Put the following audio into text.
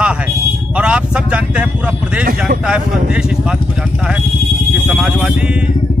है। और आप सब जानते हैं, पूरा प्रदेश जानता है, पूरा देश इस बात को जानता है कि समाजवादी।